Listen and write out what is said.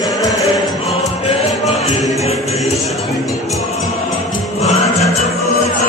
Rehema, neema imekwisha. Watatafuta.